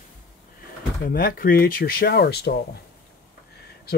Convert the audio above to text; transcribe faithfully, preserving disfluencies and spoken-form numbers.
And that creates your shower stall. So